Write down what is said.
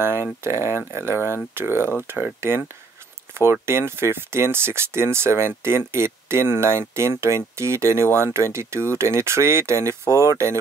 9, 10, 11, 12, 13, 14, 15, 16, 17, 18, 19, 20, 21, 22, 23, 24, 25.